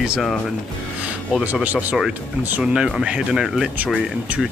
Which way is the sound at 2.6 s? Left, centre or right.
Centre.